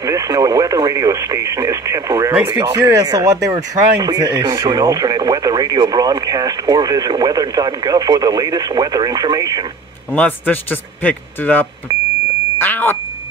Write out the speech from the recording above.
This NOAA weather radio station is temporarily Makes me curious of what they were trying to issue. Please tune to an alternate weather radio broadcast or visit weather.gov for the latest weather information. Unless this just picked it up. Ow!